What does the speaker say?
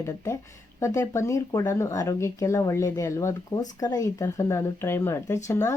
ಇರುತ್ತೆ. ಮತ್ತು ಪನ್ನೀರ್ ಕೂಡ ಆರೋಗ್ಯಕ್ಕೆಲ್ಲ ಒಳ್ಳೆಯದೇ ಅಲ್ವಾ? ಅದಕ್ಕೋಸ್ಕರ ಈ ತರಹ ನಾನು ಟ್ರೈ ಮಾಡಿದೆ. ಚೆನ್ನಾಗಿ.